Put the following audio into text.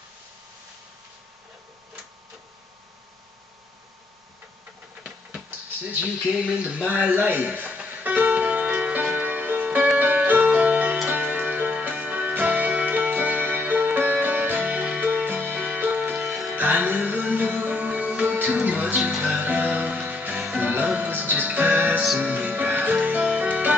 Since you came into my life, I never knew too much about love. Love was just passing me by.